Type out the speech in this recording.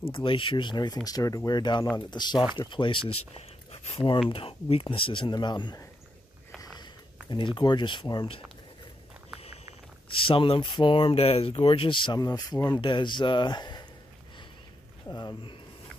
Glaciers and everything started to wear down on it. The softer places formed weaknesses in the mountain, and these gorges formed. Some of them formed as gorges, some of them formed as